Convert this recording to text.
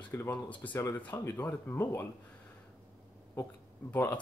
Det skulle vara några speciella detaljer. Du hade ett mål. Och bara att